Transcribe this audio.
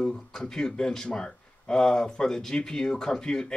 Compute Benchmark for the GPU Compute.